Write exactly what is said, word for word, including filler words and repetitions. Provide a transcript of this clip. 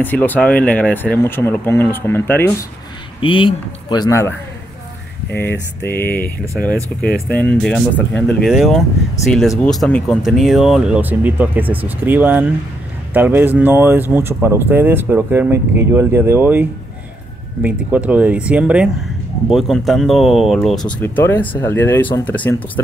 Si lo sabe, le agradeceré mucho me lo ponga en los comentarios. Y pues nada, este, les agradezco que estén llegando hasta el final del video. Si les gusta mi contenido, los invito a que se suscriban. Tal vez no es mucho para ustedes, pero créanme que yo el día de hoy, veinticuatro de diciembre, voy contando los suscriptores. Al día de hoy son trescientos tres.